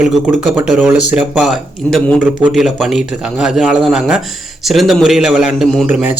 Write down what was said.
கொடுக்கப்பட்ட ரோலை சிறப்பாக இந்த 3 போட்டியில் பண்ணிகிட்டு இருக்காங்க. அதனால தான் நாங்கள் சிறந்த முறையில் விளையாண்டு 3 மேட்ச்.